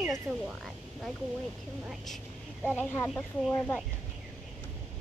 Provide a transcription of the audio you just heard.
That's a lot, like way too much that I had before, but.